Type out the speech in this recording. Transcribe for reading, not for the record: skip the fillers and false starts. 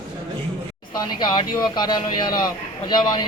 స్థానిక ఆర్టీఓ కార్యాలయం ఇవాళ ప్రజావాణి.